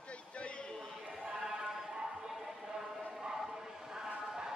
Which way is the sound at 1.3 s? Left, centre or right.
Right.